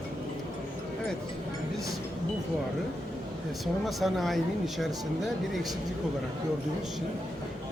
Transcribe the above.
Evet, biz bu fuarı savunma sanayinin içerisinde bir eksiklik olarak gördüğümüz için.